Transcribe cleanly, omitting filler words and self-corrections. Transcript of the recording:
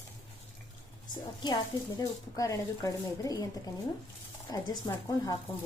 So ಅಕ್ಕಿ ಹಾಕಿದ್ಮೇಲೆ ಉಪ್ಪು ಖಾರ ಏನಾದರೂ ಕಡಿಮೆ ಇದ್ದರೆ ಈ ಹಂತಕ್ಕೆ ನೀವು ಅಡ್ಜಸ್ಟ್ ಮಾಡ್ಕೊಂಡು ಹಾಕೊಬೋದು.